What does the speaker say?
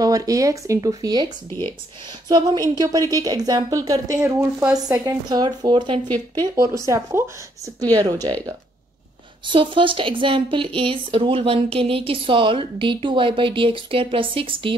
Power ax into phi x dx। So अब हम इनके ऊपर एक एक एग्जाम्पल करते हैं, rule first, second, third, fourth and fifth पे, और उससे आपको क्लियर हो जाएगा। So first example is rule 1 के लिए कि solve d2y by dx square plus 6 dy।